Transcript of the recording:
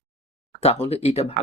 তাহলে এটা ভালো।